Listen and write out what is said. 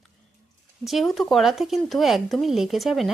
যেহেতু কড়াতে কিন্তু একদমই লেগে যাবে না।